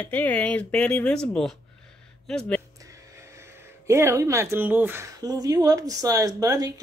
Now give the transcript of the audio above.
There, and he's barely visible. That's bad. Yeah, we might have to move you up a size, buddy.